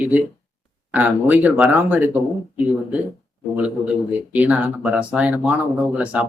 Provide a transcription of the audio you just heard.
இது நோய்கள் வராம இருக்கவும் இது வந்து உங்களுக்கு உதவுது. ஏன்னா நம்ம ரசாயனமான உணவுகளை.